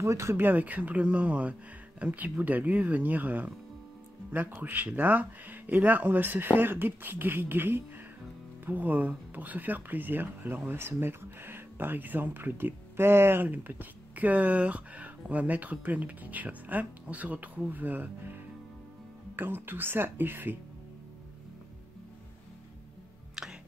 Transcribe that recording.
Vous pouvez très bien avec simplement un petit bout d'alu venir l'accrocher là. Et là, on va se faire des petits gris-gris pour se faire plaisir. Alors, on va se mettre par exemple des perles, un petit cœur. On va mettre plein de petites choses. Hein. On se retrouve quand tout ça est fait.